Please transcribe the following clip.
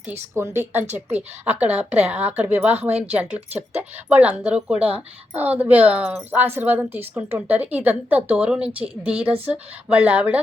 తీసుకోండి అని చెప్పి అక్కడ వివాహమైన జంటలకు చెప్తే వాళ్ళందరూ కూడా ఆశీర్వాదం తీసుకుంటుంటారు. ఇదంతా దూరం నుంచి ధీరజ్ వాళ్ళ ఆవిడ.